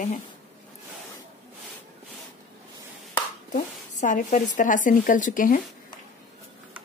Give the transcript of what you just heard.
हैं। तो सारे फर इस तरह से निकल चुके हैं।